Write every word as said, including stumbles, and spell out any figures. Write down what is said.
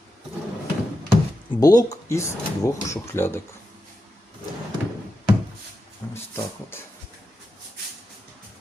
Блок із двох шухлядок. Ось так от.